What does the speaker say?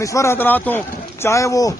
दानिश्वर हजरात हों, चाहे वो।